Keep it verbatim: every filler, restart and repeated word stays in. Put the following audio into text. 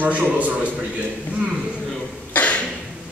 Commercial, those are always pretty good. Hmm. True.